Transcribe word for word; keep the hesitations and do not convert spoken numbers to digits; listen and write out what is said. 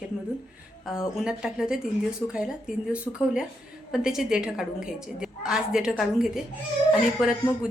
मार्केटमधून उन्हात टाकले होते तीन दिवस सुखायला, तीन दिवस सुकवल्या, पण त्याचे देठं काढून घ्यायचे. आज देठं काढून घेते आणि परत मग.